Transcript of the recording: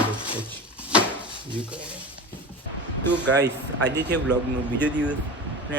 બીજું કંઈ નહીં. તો ગાઈસ, આજે છે વ્લોગનો બીજો દિવસ અને.